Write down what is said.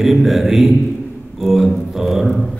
Dari Gontor.